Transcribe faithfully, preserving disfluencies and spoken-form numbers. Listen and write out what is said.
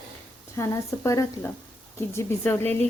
छान असं परतलं की जी भिजवलेली.